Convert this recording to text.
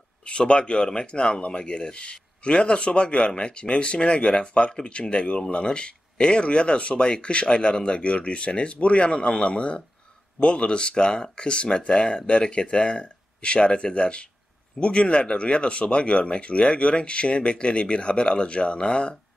Soba görmek ne anlama gelir? Rüyada soba görmek mevsimine göre farklı biçimde yorumlanır. Eğer rüyada sobayı kış aylarında gördüyseniz bu rüyanın anlamı bol rızka, kısmete, berekete işaret eder. Bugünlerde rüyada soba görmek, rüya gören kişinin beklediği bir haber alacağına